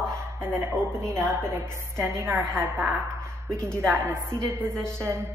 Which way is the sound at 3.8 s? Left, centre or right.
Right.